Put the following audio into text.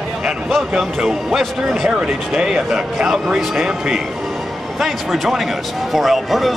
And welcome to Western Heritage Day at the Calgary Stampede. Thanks for joining us for Alberta's